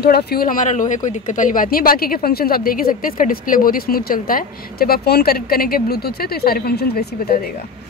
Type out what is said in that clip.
थोड़ा फ्यूल हमारा लो है, कोई दिक्कत वाली बात नहीं है। बाकी के फंक्शंस आप देख ही सकते हैं। इसका डिस्प्ले बहुत ही स्मूथ चलता है। जब आप फ़ोन कनेक्ट करेंगे ब्लूटूथ से तो ये सारे फंक्शंस वैसे ही बता देगा।